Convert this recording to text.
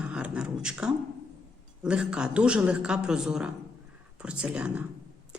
Гарна ручка. Легка, дуже легка, прозора порцеляна.